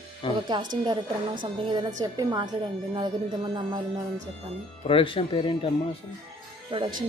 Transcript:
ఒక casting director అన్న something ఏదైనా చెప్పి మాట్లాడండి. నా దగ్గర ఇంతమంది అమ్మాయిలు ఉన్నారని చెప్పాను. ప్రొడక్షన్ పేరేంటమ్మా అసలు? ప్రొడక్షన్.